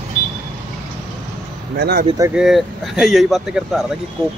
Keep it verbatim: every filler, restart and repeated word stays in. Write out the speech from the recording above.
मैं ना अभी तक यही बातें करता आ रहा था कि कोक।